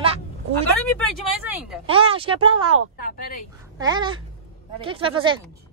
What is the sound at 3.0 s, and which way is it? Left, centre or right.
Speech, left.